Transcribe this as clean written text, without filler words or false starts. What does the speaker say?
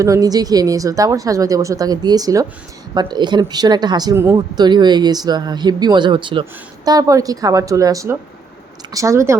নিজেই খেয়ে নিয়েছিল। তারপর সাঁঝবাতি অবশ্য তাকে দিয়েছিল, বাট এখানে ভীষণ একটা হাসির মুহূর্ত তৈরি হয়ে গিয়েছিলো, হেব্বি মজা হচ্ছিলো। তারপর কি খাবার চলে আসলো। সাঁঝবাতি।